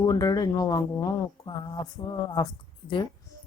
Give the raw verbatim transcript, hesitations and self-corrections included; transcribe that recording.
Hundred என்னமோ வாங்குவோம் of of இது.